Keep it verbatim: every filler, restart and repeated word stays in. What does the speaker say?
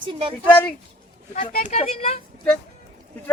ఇట్రా రీ. అత్త ఎక్కడ తిన్నా? ఇట్రా.